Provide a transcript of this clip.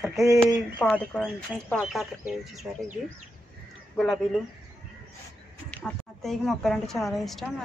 కాకరకాయ పాదుకోండి ఫ్రెండ్స్, కాకరకాయ చూసారు, ఇది గులాబీలు. అత్తయ్యకి మొక్కలంటే చాలా ఇష్టం.